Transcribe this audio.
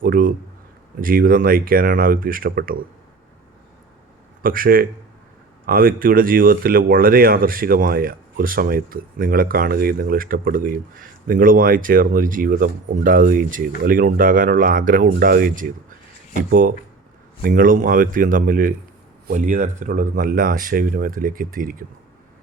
ഒരു ജീവിതം നയിക്കാനാണ് ആ വ്യക്തി ഇഷ്ടപ്പെട്ടത്. പക്ഷേ ആ വ്യക്തിയുടെ ജീവിതത്തിൽ വളരെ യാദൃശ്ചികമായ ഒരു സമയത്ത് നിങ്ങളെ കാണുകയും നിങ്ങളെ ഇഷ്ടപ്പെടുകയും നിങ്ങളുമായി ചേർന്നൊരു ജീവിതം ഉണ്ടാകുകയും ചെയ്തു, അല്ലെങ്കിൽ ഉണ്ടാകാനുള്ള ആഗ്രഹം ഉണ്ടാകുകയും ചെയ്തു. ഇപ്പോൾ നിങ്ങളും ആ വ്യക്തിയും തമ്മിൽ വലിയ തരത്തിലുള്ളൊരു നല്ല ആശയവിനിമയത്തിലേക്ക് എത്തിയിരിക്കുന്നു.